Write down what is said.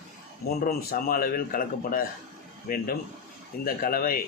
மூன்றும் சம அளவில் கலக்கப்பட வேண்டும். இந்த கலவை.